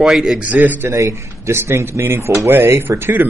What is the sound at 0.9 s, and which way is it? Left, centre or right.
Speech, right.